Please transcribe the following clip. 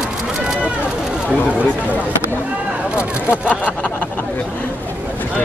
누군지 모르겠다.